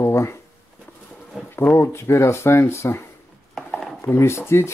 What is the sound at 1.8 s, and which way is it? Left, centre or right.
Speech, left.